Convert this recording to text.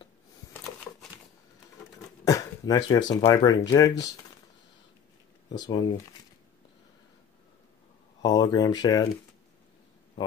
Next we have some vibrating jigs. This one, hologram shad. Oh,